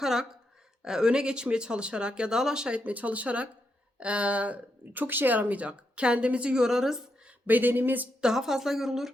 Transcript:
Öne geçmeye çalışarak ya da alaşağı etmeye çalışarak çok işe yaramayacak. Kendimizi yorarız, bedenimiz daha fazla yorulur.